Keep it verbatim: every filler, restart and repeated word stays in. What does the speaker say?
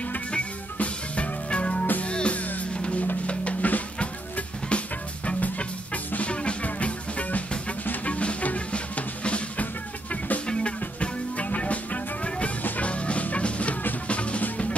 (no speech)